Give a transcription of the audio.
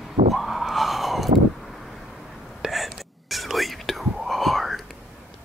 Wow. That sleep too hard.